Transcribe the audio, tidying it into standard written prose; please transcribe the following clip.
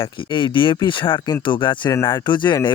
এই ডিএপি সার কিন্তু গাছের নাইট্রোজেন।